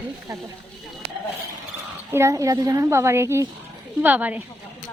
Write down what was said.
তারপর এরা দুজনের বাবারে কি বাবারে।